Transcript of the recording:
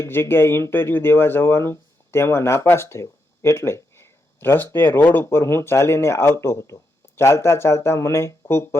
એક જગ્યાએ ઇન્ટરવ્યૂ દેવા જવાનું, તેમાં નાપાસ થયો. એટલે રસ્તે રોડ ઉપર હું ચાલીને આવતો હતો. ચાલતા ચાલતા મને ખૂબ.